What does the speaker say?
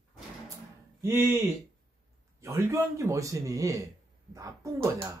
이 열교환기 머신이 나쁜 거냐?